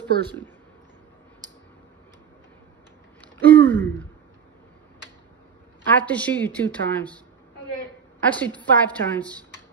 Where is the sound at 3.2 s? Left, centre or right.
Centre.